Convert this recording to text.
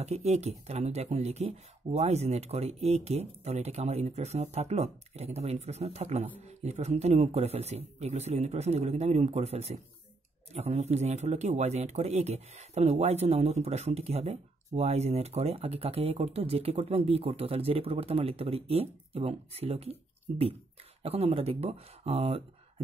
এ কে। তাহলে আমি যদি এখন লিখি ওয়াই জেনারেট করে এ কে, তাহলে এটাকে আমার ইউনিট প্রোডাকশন থাকলো? এটা কিন্তু আমার ইউনিট প্রোডাকশন থাকলো না, ইউনিট প্রোডাকশনটা রিমুভ করে ফেলছি। এগুলো ছিল ইউনিট প্রোডাকশন, এগুলো কিন্তু আমি রিমুভ করে ফেলছি। এখন নতুন জেনারেট হলো কি? ওয়াই জেনারেট করে এ কে। তার মানে ওয়াই জন্য আমার নতুন প্রোডাকশনটি কী হবে? ওয়াই জেনারেট করে আগে কাকে এ করতো? জেডকে করতো এবং বি করতো। তাহলে জেড এর পরিবর্তে আমরা লিখতে পারি এ এবং ছিল কি বি। এখন আমরা দেখব।